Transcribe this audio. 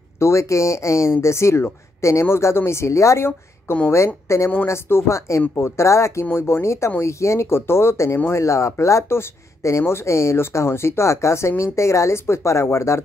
Tuve que decirlo. Tenemos gas domiciliario. Como ven, tenemos una estufa empotrada aquí muy bonita, muy higiénico todo. Tenemos el lavaplatos, tenemos los cajoncitos acá semi-integrales, pues para guardar.